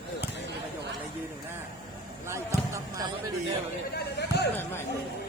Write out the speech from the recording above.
ไม่มีประโยชน์เลยยืนอยู่หน้า ไล่ต๊อกต๊อกมายังดี ไม่